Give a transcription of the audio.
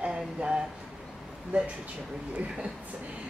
And literature review.